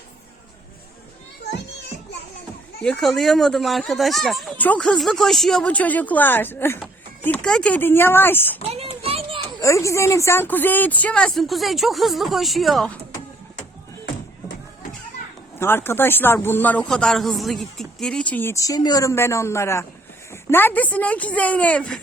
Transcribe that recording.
Yakalayamadım arkadaşlar. Çok hızlı koşuyor bu çocuklar. Dikkat edin, yavaş. Öykü Zeynep, sen Kuzey'e yetişemezsin. Kuzey çok hızlı koşuyor. Arkadaşlar, bunlar o kadar hızlı gittikleri için yetişemiyorum ben onlara. Neredesin Öykü Zeynep?